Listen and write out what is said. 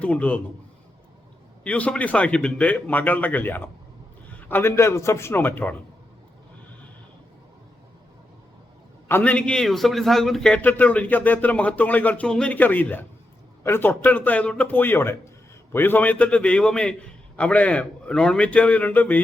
കൊണ്ടുതന്നു. യൂസഫ് അലി സാഹിബിന്റെ മകളുടെ കല്യാണം, അതിന്റെ റിസപ്ഷനോ മറ്റോ ആണ്. അന്ന് എനിക്ക് യൂസഫ് അലി സാഹിബിന് കേട്ടിട്ടേ ഉള്ളൂ, എനിക്ക് അദ്ദേഹത്തിന്റെ മഹത്വങ്ങളെ കുറിച്ച് ഒന്നും എനിക്കറിയില്ല. പക്ഷേ തൊട്ടടുത്തായതുകൊണ്ട് പോയി. അവിടെ പോയ സമയത്തിന്റെ ദൈവമേ, അവിടെ നോൺ വെജിറ്റേറിയൻ ഉണ്ട്,